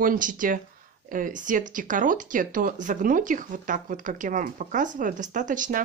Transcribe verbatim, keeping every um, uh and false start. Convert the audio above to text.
Кончите сетки короткие, то загнуть их вот так вот, как я вам показываю, достаточно.